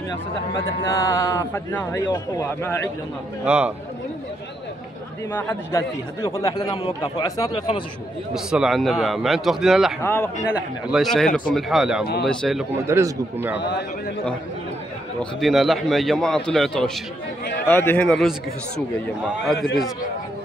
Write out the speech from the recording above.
يا أستاذ أحمد إحنا أخذناها هي وأخوها معها عجل النار. دي ما حدش قال فيها، دي والله إحنا من وقف وعلى السنة طلعت 5 شهور. بالصلاة على النبي يا عم، يعني انتوا واخدينها لحم. آه واخدينها لحم يعني. الله يسهل لكم الحال يا عم، الله يسهل لكم، ده رزقكم يا عم. واخدينها لحمه يا جماعة طلعت عشر. هذا هنا الرزق في السوق يا جماعة، هذا الرزق.